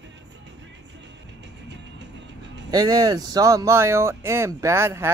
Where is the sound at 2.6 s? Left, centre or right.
Centre.